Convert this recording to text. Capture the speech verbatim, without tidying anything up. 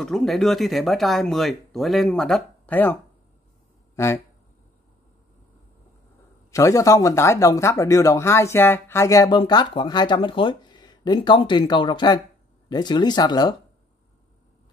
Sụt lún để đưa thi thể bé trai mười tuổi lên mặt đất, thấy không? Đấy. Sở Giao thông Vận tải Đồng Tháp đã điều động hai xe, hai ghe bơm cát khoảng hai trăm mét khối đến công trình cầu Rọc Sen để xử lý sạt lở.